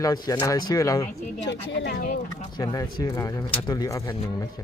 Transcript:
เราเขียนอะไรชื่อเรา เขียนชื่อเรา เขียนได้ชื่อเราใช่ไหมเอาตัวหลิวเอาแผ่นหนึ่งมาเขียน。